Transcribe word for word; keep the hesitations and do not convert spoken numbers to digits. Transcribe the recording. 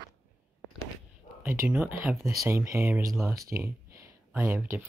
I do not have the same hair as last year. I have different.